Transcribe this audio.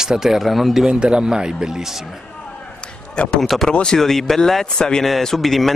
Questa terra non diventerà mai bellissima. E appunto, a proposito di bellezza, viene subito in mente